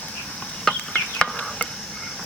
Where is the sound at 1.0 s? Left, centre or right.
Centre.